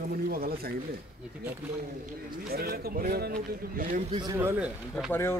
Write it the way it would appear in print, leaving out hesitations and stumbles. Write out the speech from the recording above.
विभागाला सांगितले, MPC वाले आणि ते पर्यावरण.